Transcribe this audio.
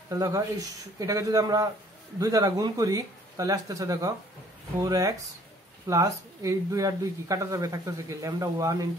তাহলে দেখো, এটাকে যদি আমরা দুই দ্বারা গুণ করি, তাহলে আসতেছে দেখো 4x plus এই দুই আর দুই কি কাটা যাবে, থাকতেছে কি lambda one into.